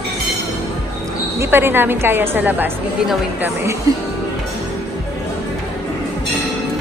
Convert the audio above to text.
Hindi pa rin namin kaya sa labas. Giginawin kami.